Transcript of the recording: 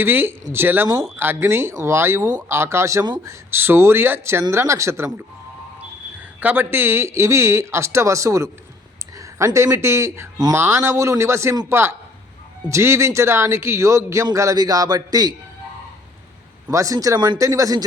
ఇవి జలము, అగ్ని, వాయువు, ఆకాశము, సూర్య, చంద్ర, నక్షత్రములు. కాబట్టి ఇవి అష్టవసువులు. అంటే ఏమిటి? మానవులు జీవించడానికి యోగ్యం గలవి కాబట్టి. వసించడం అంటే నివసించడం.